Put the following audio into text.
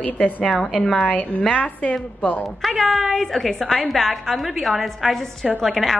Eat this now in my massive bowl. Hi guys! Okay, so I'm back. I'm gonna be honest, I just took like an